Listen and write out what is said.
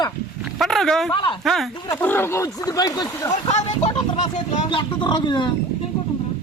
పట్టరాగా. బయటకు వచ్చింది.